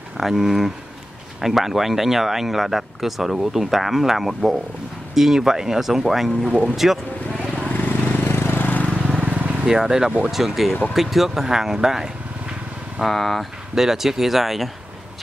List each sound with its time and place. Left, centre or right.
0.2 s speech: centre
7.5 s vehicle: left
8.8 s vehicle: left
9.2 s vehicle: right
9.7 s speech: centre
13.0 s speech: centre
13.7 s speech: centre